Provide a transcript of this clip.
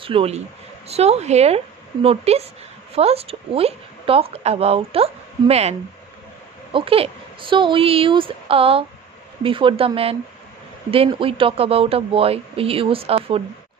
Slowly. So here notice, first we talk about a man. Okay, so we use a before the man. Then we talk about a boy, we use a for.